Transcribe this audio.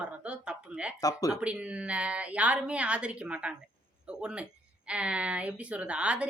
வர்றதோ தப்புங்க. தப்பு. அப்படி யாருமே ஆதரிக்க மாட்டாங்க. ஒண்ணு. எப்படி சொல்றது?